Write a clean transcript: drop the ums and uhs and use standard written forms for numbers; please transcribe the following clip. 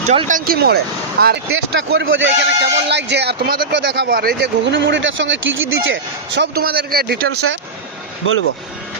জলটাঙ্কি মোড়ে। আর টেস্টটা করবো যে এখানে কেমন লাগছে, আর তোমাদেরকেও দেখাবো। আর এই যে ঘুগনি মুড়িটার সঙ্গে কি কি দিচ্ছে সব তোমাদেরকে ডিটেলসে বলবো।